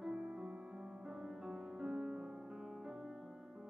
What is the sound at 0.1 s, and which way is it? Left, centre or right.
Music, right.